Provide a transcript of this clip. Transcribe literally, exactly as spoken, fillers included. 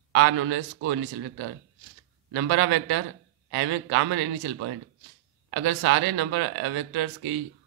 are known as co-initial vector. Number of vector having common initial point. अगर सारे number vectors की।